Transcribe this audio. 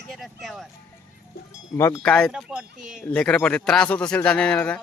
रस्त्यावर. मग काय? लेकरं पडते. लेकरं पडते, त्रास होत असेल जाण्या येण्याचा?